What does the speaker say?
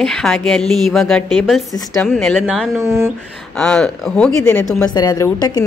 ಹಾಗೆ ಅಲ್ಲಿ ಇವಾಗ ಟೇಬಲ್ ಸಿಸ್ಟಮ್ ಎಲ್ಲ ನಾನು ಹೋಗಿದ್ದೇನೆ ತುಂಬ ಸರಿ, ಆದರೆ ಊಟಕ್ಕೆ.